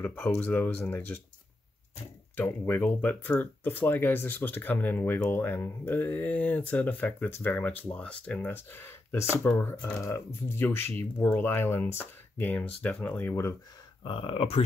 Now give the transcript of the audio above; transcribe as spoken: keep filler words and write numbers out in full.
To pose those and they just don't wiggle. But for the Fly Guys, they're supposed to come in and wiggle, and it's an effect that's very much lost in this. The Super uh, Yoshi World Islands games definitely would have uh, appreciated.